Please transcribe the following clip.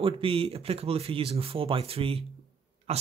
Would be applicable if you're using a 4x3.